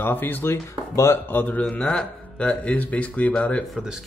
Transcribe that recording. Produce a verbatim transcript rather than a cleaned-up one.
Off easily. But other than that, that is basically about it for this.